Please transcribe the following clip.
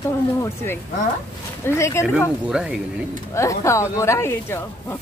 ତମ ମୁହଁ ହର୍ଷି ଭାଇ। ଏବେ ମୁଁ ଗୋରା ହେଇଗଲିଣି। ହଁ, ଗୋରା ହେଇଯାଇଛ।